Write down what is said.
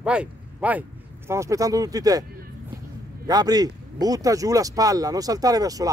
Vai, vai, stanno aspettando tutti te. Gabri, butta giù la spalla, non saltare verso l'alto.